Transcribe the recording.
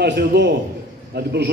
Είμαστε εδώ.